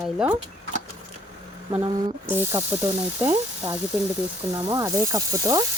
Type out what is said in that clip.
మనం ఏ కప్పుతోనైతే రాగి పిండి తీసుకున్నామో అదే కప్పుతో.